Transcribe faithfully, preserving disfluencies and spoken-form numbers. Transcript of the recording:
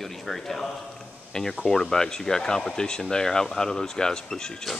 He's very talented. And your quarterbacks, you got competition there. How, how do those guys push each other?